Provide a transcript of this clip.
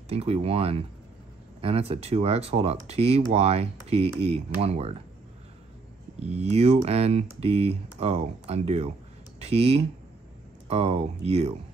I think we won. And it's a 2X. Hold up. TYPE, one word. UNDO, undo. TOU.